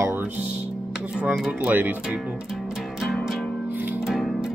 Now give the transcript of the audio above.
Just friends with ladies, people.